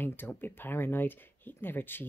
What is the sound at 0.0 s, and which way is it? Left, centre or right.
Speech, left.